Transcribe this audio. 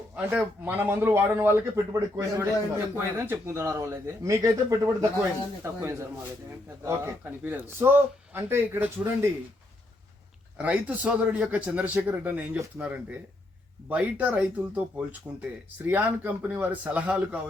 అంటే మన మందులు వాడని వాళ్ళకి పెట్టుబడి ఎక్కువైందని చెప్తున్నారు. ఎక్కువ అయిందని చెప్పుకుంటున్నారు వాళ్ళు అయితే. మీకైతే పెట్టుబడి తక్కువైంది. తక్కువైంది సార్, మాకైతే పెద్ద కనిపించలేదు. సో అంటే ఇక్కడ చూడండి, రైతు సోదరుడి యొక్క చంద్రశేఖర్ రెడ్డి అని ఏం చెప్తున్నారంటే, బయట రైతులతో పోల్చుకుంటే శ్రియాన్ కంపెనీ వారి సలహాలు కావచ్చు.